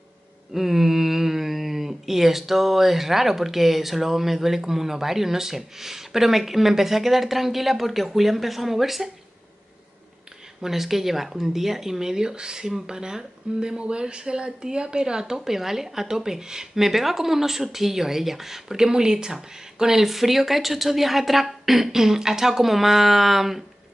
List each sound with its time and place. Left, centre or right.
0.5 s speech: centre
10.6 s speech: centre
16.8 s speech: centre
21.9 s speech: centre